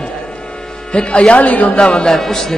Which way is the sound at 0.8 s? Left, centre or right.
Left.